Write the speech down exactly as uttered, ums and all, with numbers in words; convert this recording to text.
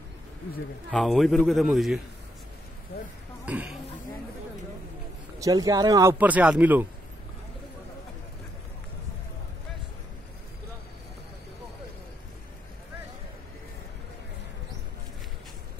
हाँ वहीं पे रुके थे मोदी जी। चल के आ रहे हैं ऊपर से आदमी लोग।